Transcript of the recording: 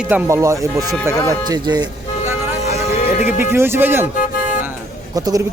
দাম ভালো এবছর দেখা যাচ্ছে যে। এটাকে বিক্রি হয়েছে ভাইজান? কত করে?